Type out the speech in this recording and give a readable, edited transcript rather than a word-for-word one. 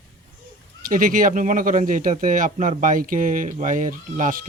এটা কি আপনি মনে করেন যে এটাতে আপনার ভাইয়ের লাশকে?